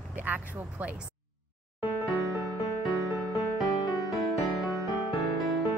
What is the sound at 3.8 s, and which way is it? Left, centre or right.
Music, left.